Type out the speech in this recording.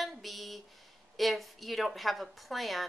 Be if you don't have a plan.